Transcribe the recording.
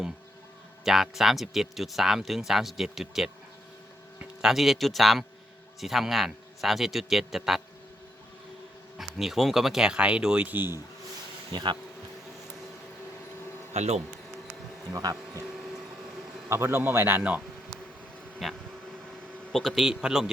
จาก 37.3 ถึง 37.7 37.3 สิทำงาน 37.7 จะตัด นี่ผมก็มาแก้ไขโดยที่ นี่ครับ พัดลม เห็นไหมครับเนี่ย เอาพัดลมมาไว้ด้านนอก เนี่ย ปกติพัดลมจะ